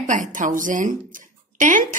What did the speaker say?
By 1000, 10.